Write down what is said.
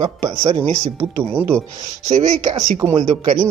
Va a pasar en ese puto mundo? Se ve casi como el de Ocarina.